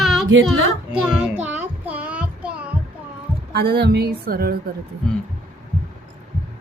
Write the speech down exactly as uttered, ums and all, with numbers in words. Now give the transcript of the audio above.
घेतलं. आता मी सरळ करते. हम्म.